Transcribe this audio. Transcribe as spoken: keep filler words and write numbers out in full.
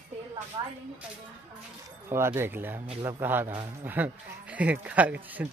तेल लगा लेंगे। वाह देख लिया, मतलब कहा था।